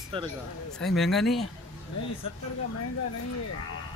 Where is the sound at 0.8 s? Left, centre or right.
Centre.